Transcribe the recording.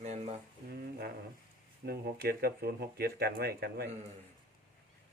แม่นบ่ อืมอ่า167กับ067กันไว้กันไว้ อืม